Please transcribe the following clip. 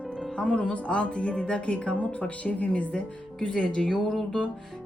Hamurumuz 6-7 dakika mutfak şefimizde güzelce yoğruldu.